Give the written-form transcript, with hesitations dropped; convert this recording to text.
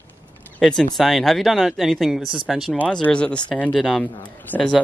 It's insane. Have you done anything suspension-wise, or is it the standard? No. There's